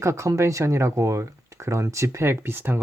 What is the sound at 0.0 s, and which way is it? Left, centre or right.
Speech, right.